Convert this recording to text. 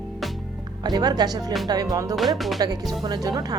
আর এবার গ্যাসের ফ্লেমটা আমি বন্ধ করে পুরোটাকে কিছুক্ষণের জন্য।